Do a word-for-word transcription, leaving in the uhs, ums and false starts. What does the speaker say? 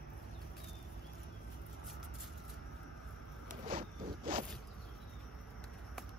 (no speech)